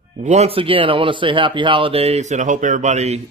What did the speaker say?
Once again, I want to say happy holidays, and I hope everybody